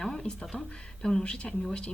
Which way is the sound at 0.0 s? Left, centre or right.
Centre.